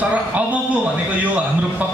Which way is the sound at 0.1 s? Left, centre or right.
Centre.